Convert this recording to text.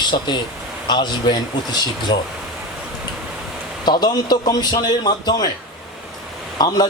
ভবিষ্যতে আসবেন অতি শীঘ্র। তদন্ত কমিশনের মাধ্যমে আমরা।